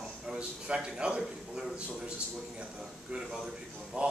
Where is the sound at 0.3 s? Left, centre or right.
Centre.